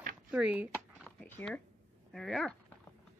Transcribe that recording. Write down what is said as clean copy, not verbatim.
3 right here. There we are.